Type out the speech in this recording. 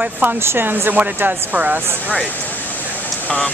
It functions and what it does for us. Right.